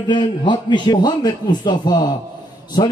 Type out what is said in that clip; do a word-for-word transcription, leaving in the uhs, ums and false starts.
Hatmi Muhammed Mustafa.